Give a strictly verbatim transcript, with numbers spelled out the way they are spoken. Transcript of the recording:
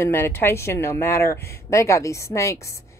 Meditation, no matter. They got these snakes.